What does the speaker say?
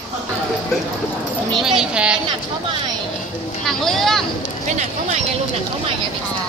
พรุ่งนี้ไม่มีแขก เป็นหนังเข้าใหม่ หนังเรื่อง เป็นหนังเข้าใหม่ไงรวมหนังเข้าใหม่ไงบิ๊ก